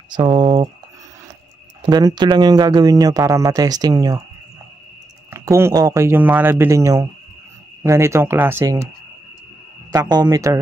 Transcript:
So, ganito lang yung gagawin nyo para matesting nyo kung okay yung mga nabili nyo ganitong klaseng tachometer.